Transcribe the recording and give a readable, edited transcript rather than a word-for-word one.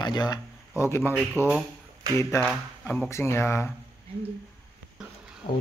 Aja. Oke Bang Riko, kita unboxing ya. Lanjut.